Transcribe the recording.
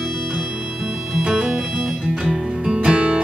(no speech)